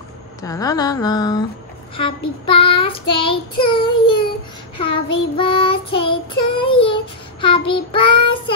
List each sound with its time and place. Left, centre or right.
0.4 s child singing: centre